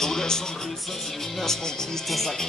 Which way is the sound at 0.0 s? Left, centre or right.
Centre.